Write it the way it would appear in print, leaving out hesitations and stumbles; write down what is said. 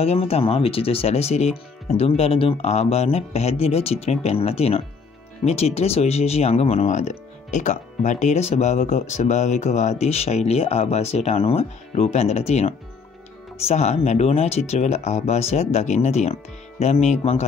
වගේම තමා විචිත්‍ර සැලසිරි, ඇඳුම් පැළඳුම්, ආභරණ පැහැදිලිව චිත්‍රයෙන් පෙන්වලා තියෙනවා. මේ චිත්‍රයේ සුවිශේෂී අංග මොනවාද? 1. බටහිර ස්වභාවිකවාදී ශෛලිය ආභාසයට අනුව රූප ඇඳලා තියෙනවා. සහ මැඩෝනා චිත්‍රවල ආභාසයත් දකින්න තියෙනවා. දැන් මේ මං